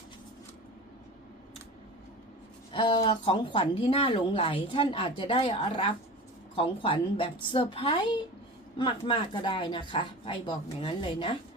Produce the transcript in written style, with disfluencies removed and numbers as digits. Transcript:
ของขวัญที่น่าหลงไหล ท่านอาจจะได้รับของขวัญแบบเซอร์ไพรส์ มาก ๆ ก็ได้นะคะไพ่บอกอย่างนั้นเลยนะ